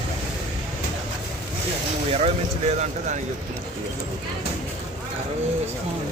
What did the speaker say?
నువ్వు 20 మించి లేదంటే దానికి చెప్తున్నా.